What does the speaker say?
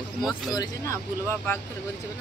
ମସ୍ତ କରିଛେ ନା, ବୁଲବା ପାଗ ଫେର୍ କରିଛେ ବୋଲେ।